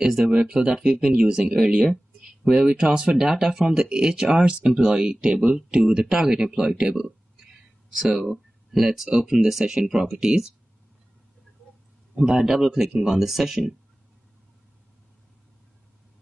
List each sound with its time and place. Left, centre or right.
0.0 s speech: centre
0.3 s speech: right
0.7 s speech: centre
12.2 s speech: centre